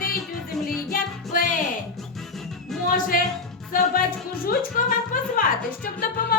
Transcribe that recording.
У землі, як пень. Може, собачку Жучку вам позвати, щоб допомогла?